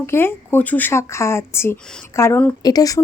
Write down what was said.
ওকে কচু শাক খাওয়াচ্ছি, কারণ এটা।